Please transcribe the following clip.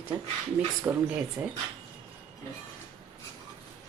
त्याच्यात मिक्स करून घ्यायचं आहे.